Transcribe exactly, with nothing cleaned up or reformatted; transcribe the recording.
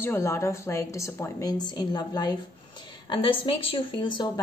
You a lot of like disappointments in love life, and this makes you feel so bad.